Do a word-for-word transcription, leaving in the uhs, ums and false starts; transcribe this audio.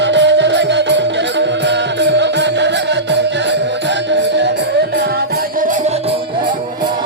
माझ्या रंगा तुझ्या गुणा, माझ्या रंगा तुझ्या गुणा, तुझ्या गुणा, माझ्या रंगा तुझ्या गुणा.